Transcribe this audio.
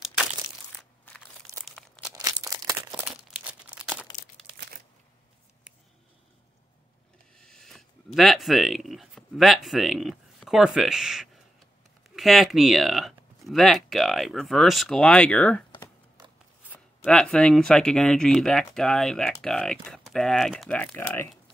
That thing. That thing. Corphish. Cacnea. That guy. Reverse Gligar. That thing. Psychic Energy. That guy. That guy. Bag. That guy.